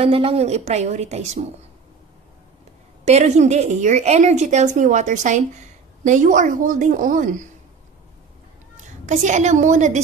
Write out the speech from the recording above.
Na lang yung i-prioritize mo. Pero hindi eh. Your energy tells me, water sign, na you are holding on. Kasi alam mo na this